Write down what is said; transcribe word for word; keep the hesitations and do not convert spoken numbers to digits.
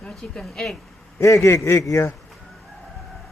No chicken, egg. Egg, egg, egg, yeah.